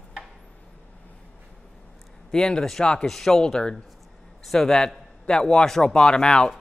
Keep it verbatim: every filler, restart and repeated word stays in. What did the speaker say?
The end of the shock is shouldered so that that washer will bottom out.